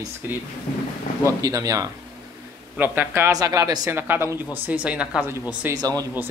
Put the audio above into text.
Inscrito. Estou aqui na minha própria casa, agradecendo a cada um de vocês aí na casa de vocês, aonde vocês.